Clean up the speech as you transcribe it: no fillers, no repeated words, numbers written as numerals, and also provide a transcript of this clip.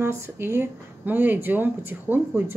И мы идем потихоньку, идем.